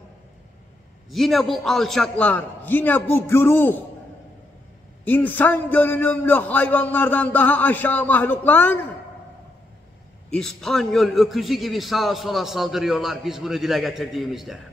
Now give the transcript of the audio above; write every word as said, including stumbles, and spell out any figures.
Yine bu alçaklar, yine bu güruh, insan görünümlü hayvanlardan daha aşağı mahluklar, İspanyol öküzü gibi sağa sola saldırıyorlar biz bunu dile getirdiğimizde.